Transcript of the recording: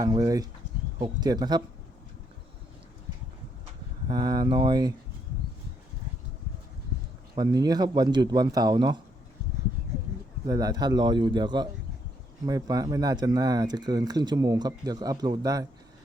างเลย67นะครับ ฮานอย วันนี้ครับวันหยุดวันเสาร์เนาะ หลาย ๆ ท่านรออยู่เดี๋ยวก็ ไม่น่าจะเกินครึ่งชั่วโมงครับ เดี๋ยวก็อัปโหลดได้